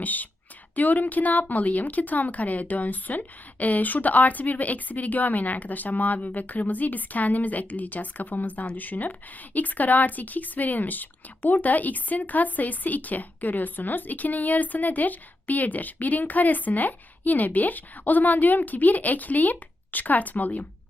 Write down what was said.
Diyorum ki ne yapmalıyım ki tam kareye dönsün. Şurada artı 1 ve eksi 1'i görmeyin arkadaşlar. Mavi ve kırmızıyı biz kendimiz ekleyeceğiz kafamızdan düşünüp. X kare artı 2x verilmiş. Burada x'in katsayısı 2 görüyorsunuz. 2'nin yarısı nedir? 1'dir. 1'in karesine yine 1. O zaman diyorum ki 1 ekleyip çıkartmalıyım.